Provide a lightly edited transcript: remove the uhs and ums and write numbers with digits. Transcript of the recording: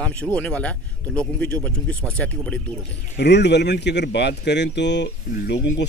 काम शुरू होने वाला है, तो लोगों की जो बच्चों की समस्या थी वो बड़ी दूर हो जाएगी। रूरल डेवलपमेंट की अगर बात करें तो लोगों को।